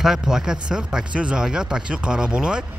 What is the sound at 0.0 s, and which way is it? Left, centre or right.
Speech, centre.